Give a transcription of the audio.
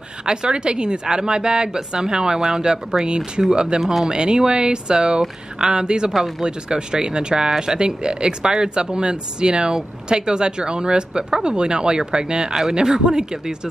I started taking these out of my bag, but somehow I wound up bringing two of them home anyway. So these will probably just go straight in the trash. I think expired supplements, you know, take those at your own risk, but probably not while you're pregnant. I would never want to give these to